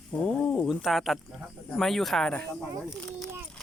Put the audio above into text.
โอ้คุณตาตัดไม้ยูคาน่ะ เรียน